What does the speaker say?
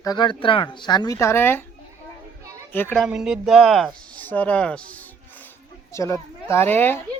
તગડ 3. સાનવી, તારે? એકડા મીંડી 10. સરસ. ચલો, તારે?